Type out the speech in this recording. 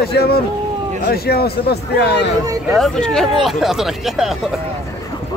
Až já mám Sebastiana. Ne, počkej, vole, já to nechtěl.